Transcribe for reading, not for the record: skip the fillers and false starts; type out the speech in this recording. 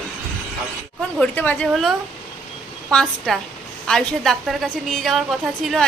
এখন ঘড়িতে বাজে হলো 5টা। আয়ুষের ডাক্তারের কাছে নিয়ে যাওয়ার কথা ছিল।